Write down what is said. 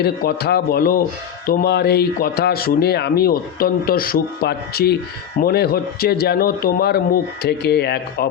কথা বলো। তোমার এই কথা শুনে আমি অত্যন্ত সুখ পাচ্ছি। মনে হচ্ছে যেন তোমার মুখ থেকে এক।